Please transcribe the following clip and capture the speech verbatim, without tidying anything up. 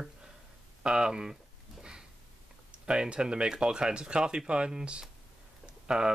Um, I intend to make all kinds of coffee puns. Uh,